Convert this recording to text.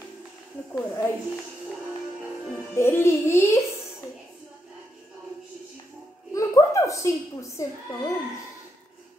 No coragem. Delícia! Não curta um 100% pelo menos.